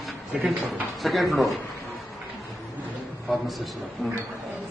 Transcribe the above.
Second floor. Pharmacist.